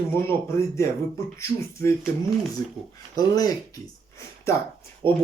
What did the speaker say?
Воно прийде, ви почувствуєте музику, легкість. Так.